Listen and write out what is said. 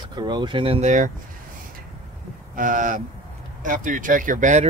Corrosion in there. After you check your battery.